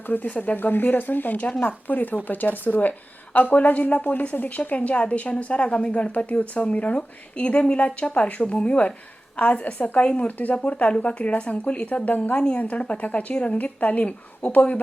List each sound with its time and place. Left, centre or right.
0.1 s a woman's voice: left